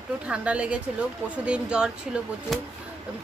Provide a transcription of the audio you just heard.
একটু ঠান্ডা লেগেছিল, পরশুদিন জ্বর ছিল প্রচুর।